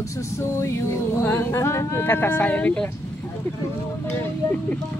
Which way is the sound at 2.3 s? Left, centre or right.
Centre.